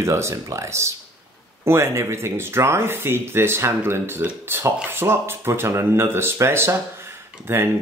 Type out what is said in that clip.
Those in place. When everything's dry, feed this handle into the top slot, put on another spacer, then